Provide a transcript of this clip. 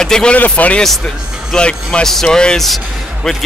I think one of the funniest, like, my stories with